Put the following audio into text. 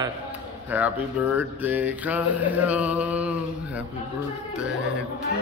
Happy birthday, Kyle. Happy birthday.